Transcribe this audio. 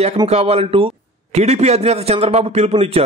ఏకం కావాలంటూ టీడీపీ అధినేత చంద్రబాబు పిలుపునిచ్చారు.